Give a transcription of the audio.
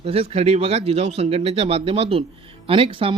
तसेच खर्डी विभागात जिजाऊ संघटनेच्या माध्यमातून अनेक.